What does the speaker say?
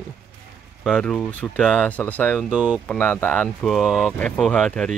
Baru sudah selesai untuk penataan box FOH dari